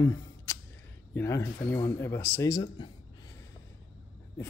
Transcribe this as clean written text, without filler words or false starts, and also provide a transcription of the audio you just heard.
You know, if anyone ever sees it. If